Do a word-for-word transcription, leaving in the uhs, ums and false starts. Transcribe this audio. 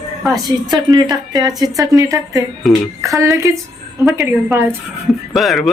अशी चटणी टाकते, अशी चटणी टाकते. हम्म. खाल्लं कीच बकेट घेऊन पळायचं. बर.